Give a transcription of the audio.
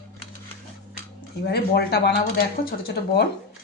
এবারে বলটা বানাবো, দেখো ছোট ছোট বল।